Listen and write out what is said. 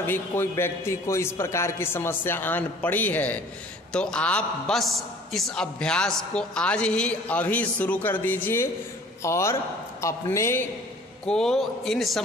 भी कोई व्यक्ति को इस प्रकार की समस्या आन पड़ी है तो आप बस इस अभ्यास को आज ही अभी शुरू कर दीजिए और अपने को इन।